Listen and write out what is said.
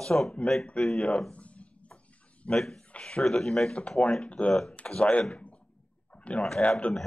Also make sure that you make the point that, because I had, you know, Abden